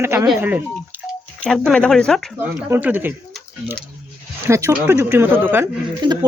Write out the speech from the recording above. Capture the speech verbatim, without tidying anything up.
কেমন খেলে একদম। এ দেখো রিসর্ট উল্টো দিকে, হ্যাঁ, ছোট্ট ঝুপড়ির মতো দোকান কিন্তু।